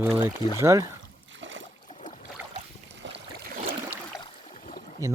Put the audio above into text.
Великий жаль. І